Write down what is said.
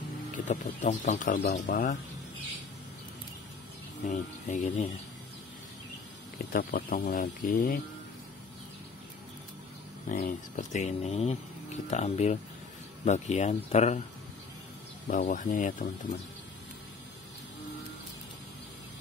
Kita potong pangkal bawah. Nih, kayak gini ya. Kita potong lagi. Nih, seperti ini. Kita ambil bagian terbawahnya ya teman-teman.